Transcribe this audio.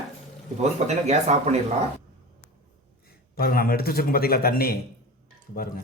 இப்போ வந்து பார்த்தீங்கன்னா கேஸ் ஆஃப் பண்ணிடலாம். பாருங்கள், நம்ம எடுத்து வச்சிருக்கோம் பார்த்தீங்களா தண்ணி, பாருங்கள்.